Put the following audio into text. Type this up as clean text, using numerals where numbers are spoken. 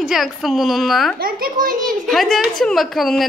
Oynayacaksın bununla. Ben tek oynayabilirim. Hadi açın bakalım.